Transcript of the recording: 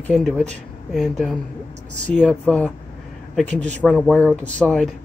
Into it and see if I can just run a wire out the side.